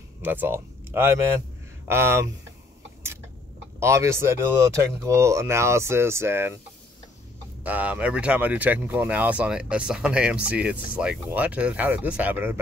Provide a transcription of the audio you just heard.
That's all. All right, man. Obviously, I did a little technical analysis, and every time I do technical analysis on AMC, it's like, what? How did this happen?